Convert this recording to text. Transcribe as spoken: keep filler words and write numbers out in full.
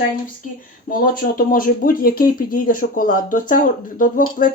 Молочного, то може будь-який підійде шоколад. До цього, до двох плит.